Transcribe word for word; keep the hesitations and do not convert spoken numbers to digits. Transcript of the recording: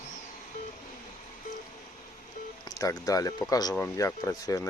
Так, далі покажу вам, як працює.